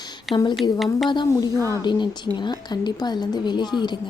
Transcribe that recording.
நம்மளுக்கு இது வம்பாக தான் முடியும் அப்படின்னு நினச்சிங்கன்னா கண்டிப்பாக அதுலேருந்து விலகி இருங்க.